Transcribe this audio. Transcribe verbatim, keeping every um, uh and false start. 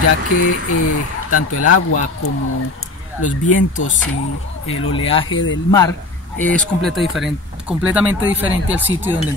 Ya que eh, tanto el agua como los vientos y el oleaje del mar es completa diferente, completamente diferente al sitio donde.